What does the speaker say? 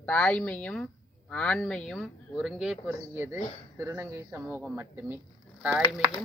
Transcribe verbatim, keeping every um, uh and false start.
தாய்மையும் ஆண்மையும் ஒருங்கே பொருந்தியது திருநங்கை சமூகம் மட்டுமே. தாய்மையும்.